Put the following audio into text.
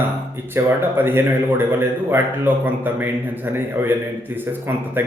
ఇచ్చేవాడు. ఆ 15,000 కూడా ఇవ్వలేదు. వాటిల్లో కొంత మెయింటెనెన్స్ అని అవన్నీ తీసేసి కొంత.